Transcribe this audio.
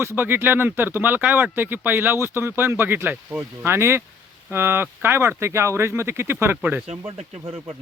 ऊस बघितल्यानंतर तुम्हाला काय वाटतंय की पहिला ऊस तुम्ही पण बघितलाय हो. आणि काय वाटतंय की ॲव्हरेजमध्ये किती फरक पडेल? 100% फरक पडणार.